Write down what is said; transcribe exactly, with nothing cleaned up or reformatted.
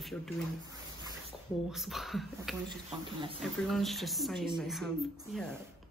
If you're doing coursework. Everyone's just bunking lessons. Everyone's just saying they have, yeah.